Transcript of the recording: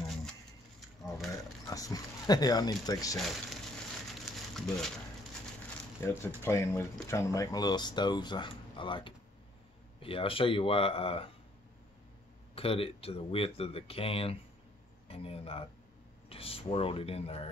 And all that. Yeah, I need to take a shower. But yeah, it's playing with trying to make my little stoves. I like it. But yeah, I'll show you why I cut it to the width of the can, and then I just swirled it in there.